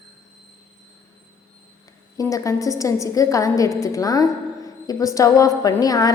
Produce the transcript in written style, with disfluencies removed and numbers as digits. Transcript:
இந்த கன்சிஸ்டன்சிக்கு கலந்து எடுத்துக்கலாம். இப்போ ஸ்டவ் ஆஃப் பண்ணி ஆற